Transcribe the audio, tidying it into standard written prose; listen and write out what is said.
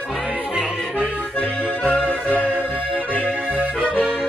Wiedersehen.